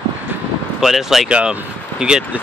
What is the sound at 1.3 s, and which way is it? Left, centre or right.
Speech, centre.